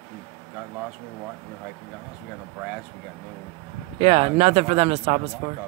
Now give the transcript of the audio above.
We got lost. We were hiking, got lost. We got no brass. We got no. Yeah, nothing for them to stop us for.